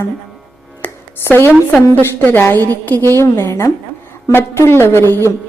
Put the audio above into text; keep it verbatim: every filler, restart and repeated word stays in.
സ്വയം സന്തുഷ്ടരായിരിക്കുകയും വേണം, മറ്റുള്ളവരെയും.